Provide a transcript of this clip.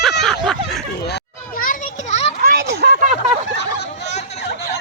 ধর দেখি, ধর।